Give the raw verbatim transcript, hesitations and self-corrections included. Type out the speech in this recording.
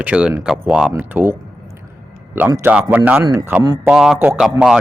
ชิญกับความทุกข์ หลังจากวันนั้นคำปาก็กลับมา